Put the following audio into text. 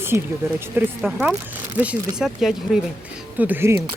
Сіллю, до речі, 300 грам за 65 гривень. Тут грінки.